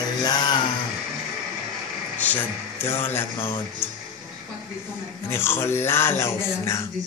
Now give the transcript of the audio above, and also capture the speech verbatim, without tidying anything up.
Là, j'adore la mode. אני חולה על האופנה.